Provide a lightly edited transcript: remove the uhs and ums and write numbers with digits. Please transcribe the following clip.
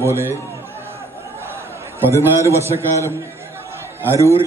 പോലെ 14 വർഷക്കാലം അരൂരിൽ.